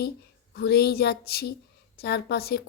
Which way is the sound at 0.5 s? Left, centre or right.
Left.